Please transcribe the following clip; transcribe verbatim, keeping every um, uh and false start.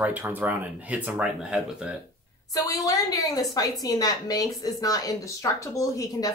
Right turns around and hits him right in the head with it. So we learned during this fight scene that Manx is not indestructible. He can definitely